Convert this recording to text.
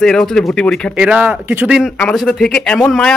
এরা হচ্ছে যে ভর্তি পরীক্ষা, এরা কিছুদিন আমাদের সাথে থেকে এমন মায়া।